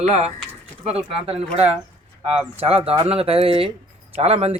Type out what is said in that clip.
వల్ల చుట్టుపక్కల ప్రాంతాలను కూడా చాలా దారుణంగా తయారయ్యాయి. చాలామంది.